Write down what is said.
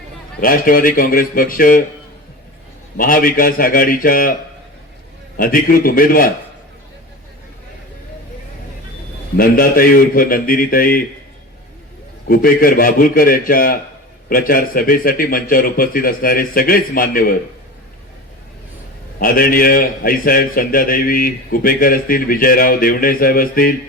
राष्ट्रवादी काँग्रेस पक्ष महाविकास आघाडीच्या अधिकृत उमेदवार नंदाताई उर्फ नंदिनीताई कुपेकर बाभुळकर यांच्या प्रचार सभेसाठी मंचावर उपस्थित असणारे सगळेच मान्यवर, आदरणीय आईसाहेब संध्यादेवी कुपेकर असतील, विजयराव देवणे साहेब असतील.